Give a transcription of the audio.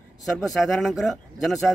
ସର୍ବସାଧାରଣଙ୍କର ଜନସାଧାରଣ।